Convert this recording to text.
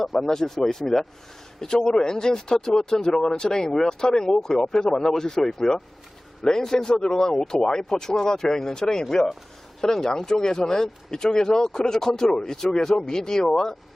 만나실 수가 있습니다. 이쪽으로 엔진 스타트 버튼 들어가는 차량이고요. Stop and go 그 옆에서 만나보실 수가 있고요. 레인 센서 들어간 오토 와이퍼 추가가 되어 있는 차량이고요. 차량 양쪽에서는 이쪽에서 크루즈 컨트롤, 이쪽에서 미디어와